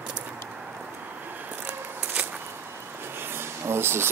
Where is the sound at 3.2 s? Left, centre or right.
Right.